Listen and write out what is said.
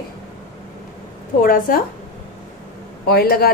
थोड़ा सा ऑयल लगा।